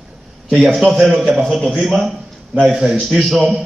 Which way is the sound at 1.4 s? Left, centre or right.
Centre.